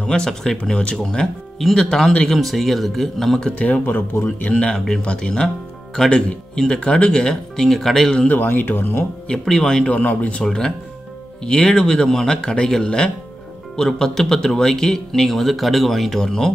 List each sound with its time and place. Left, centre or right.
0.0 s speech: centre
1.0 s speech: centre
3.5 s speech: left
3.8 s speech: left
4.6 s speech: centre
8.3 s speech: left
9.3 s speech: centre
9.8 s speech: left
11.4 s speech: centre